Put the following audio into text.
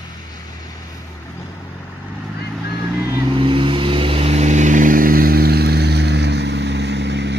(no speech)